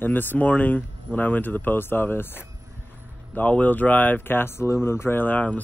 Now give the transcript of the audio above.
And this morning, when I went to the post office, the all-wheel drive cast aluminum trailer, I'm